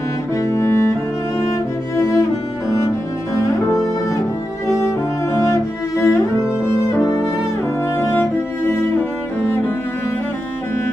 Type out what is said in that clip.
(no speech)